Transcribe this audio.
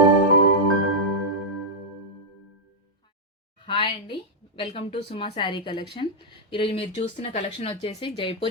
Hi అండి, welcome to Suma sari collection. ఈరోజు మీరు చూస్తున్న కలెక్షన్ వచ్చేసి జైపూర్.